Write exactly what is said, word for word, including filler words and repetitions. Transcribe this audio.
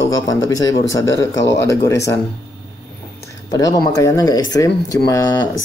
Kapan, tapi saya baru sadar kalau ada goresan. Padahal pemakaiannya nggak ekstrim, cuma.